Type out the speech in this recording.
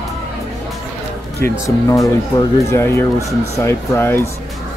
Getting some gnarly burgers out here with some side fries.